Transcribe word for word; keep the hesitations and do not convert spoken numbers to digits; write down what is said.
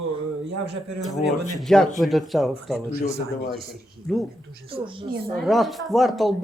Я вже переговорив, вони Як ви до цього ставитесь? Дуже Люди, давайте. зайняті, Сергій. Ну, Вони дуже зайняті. Ні, Раз в квартал.